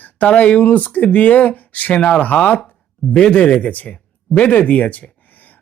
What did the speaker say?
তারা ইউনূসকে দিয়ে সেনার হাত বেঁধে রেখেছে, বেঁধে দিয়েছে।